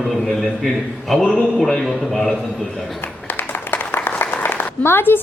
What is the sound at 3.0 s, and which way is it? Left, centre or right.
Applause, left.